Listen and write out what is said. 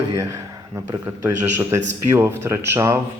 Наприклад, той же ж отець Піо втрачав.